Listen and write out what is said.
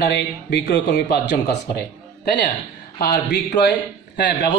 বিক্রয়কর্মী 5 জন কাজ করে, তাই না? আর বিক্রয়, হ্যাঁ, ব্যবস্থা।